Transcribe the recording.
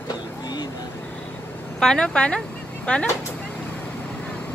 Pilipinas. Paano, paano? Paano?